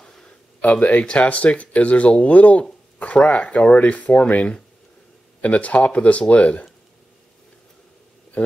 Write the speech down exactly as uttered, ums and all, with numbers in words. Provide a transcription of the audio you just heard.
Of the Eggtastic is there's a little crack already forming in the top of this lid. And